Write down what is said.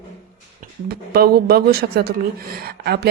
बघू शकता तुम्ही आपल्या.